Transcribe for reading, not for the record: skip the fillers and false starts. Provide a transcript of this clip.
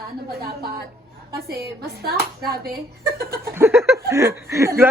Ano ba dapat? Kasi basta, grabe.